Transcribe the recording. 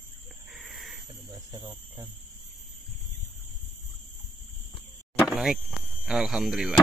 Kada baserokan. Naik. Alhamdulillah.